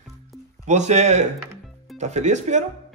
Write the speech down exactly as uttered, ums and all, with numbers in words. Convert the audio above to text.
Você tá feliz, Piero?